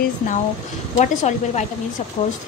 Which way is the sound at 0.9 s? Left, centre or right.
Left.